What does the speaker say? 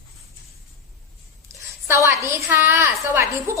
สวัสดีค่ะ สวัสดีผู้